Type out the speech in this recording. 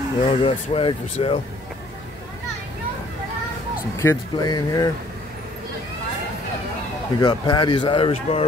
They all got swag for sale. Some kids playing here. You got Paddy's Irish Bar.